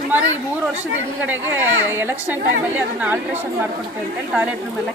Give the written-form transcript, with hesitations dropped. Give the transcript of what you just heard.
ಸುಮಾರು ಈ 3 ವರ್ಷದ ಹಿಂದ್ಗಡೆಗೆ ಎಲೆಕ್ಷನ್ ಟೈಮಲ್ಲಿ ಅದನ್ನು ಆಲ್ಟ್ರೇಷನ್ ಮಾಡ್ಕೊಡ್ತೀವಿ ಅಂತೇಳಿ ಟಾಯ್ಲೆಟ್ ರೂಮ್ ಎಲ್ಲ.